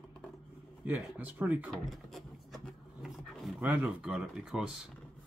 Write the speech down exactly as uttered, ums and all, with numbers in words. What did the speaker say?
Yeah, that's pretty cool. I'm glad I've got it because